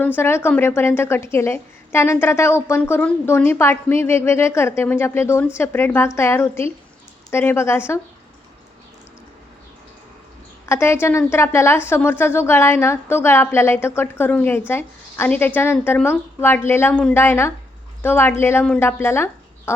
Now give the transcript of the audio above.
सरळ कमरेपर्यंत कट केलं आहे. त्यानंतर आता ओपन करून दोन्ही पार्ट मी वेगवेगळे करते, म्हणजे आपले दोन सेपरेट भाग तयार होतील. तर हे बघा असं. आता याच्यानंतर आपल्याला समोरचा जो गळा आहे ना तो गळा आपल्याला इथं कट करून घ्यायचा आहे आणि त्याच्यानंतर मग वाढलेला मुंडा आहे ना तो वाढलेला मुंडा आपल्याला.